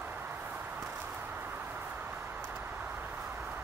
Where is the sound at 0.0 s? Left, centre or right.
Right.